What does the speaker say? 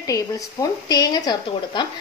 Table spoon തേങ്ങ ചേർത്ത് കൊടുക്കാം.